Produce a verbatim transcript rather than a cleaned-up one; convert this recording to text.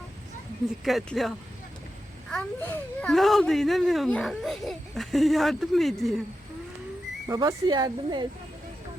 Dikkatli ol. Anne. Ne oldu, inemiyor musun? Yardım edeyim. Babası yardım et.